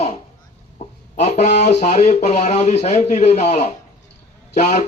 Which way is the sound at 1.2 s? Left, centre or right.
Left.